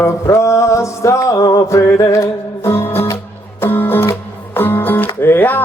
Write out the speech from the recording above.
Просто прийди. Я.